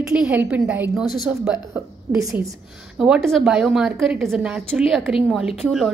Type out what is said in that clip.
Help in diagnosis of disease. Now, what is a biomarker? It is a naturally occurring molecule or